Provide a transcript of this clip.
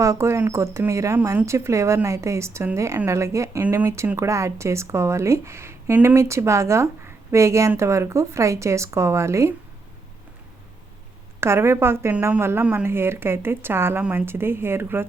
And కొత్తిమీర మంచి ఫ్లేవర్ని అయితే ఇస్తుంది. అండ్ అలాగే ఎండుమిర్చిని కూడా యాడ్ చేసుకోవాలి. ఎండుమిర్చి బాగా వేగేంత వరకు ఫ్రై చేసుకోవాలి. కరివేపాకు తినడం వల్ల మన హెయిర్కి అయితే చాలా మంచిది. Hair growth.